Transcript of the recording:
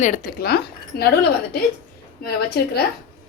எடுத்துக்கலாம். நடுவில் வந்துட்டு வச்சுருக்கிற.